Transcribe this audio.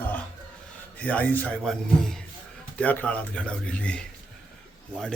ही आई साहेबांनी त्या काळात घडवलेली वाड्या.